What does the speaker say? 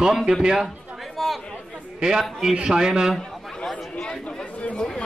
Komm, gib her. Her, die Scheine.